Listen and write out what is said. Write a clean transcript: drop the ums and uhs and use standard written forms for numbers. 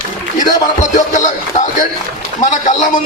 ఇదే మన ప్రతి ఒక్కళ్ళ టార్గెట్. మన కళ్ళ ముందు.